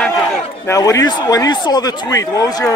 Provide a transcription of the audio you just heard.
Now, when you saw the tweet, what was your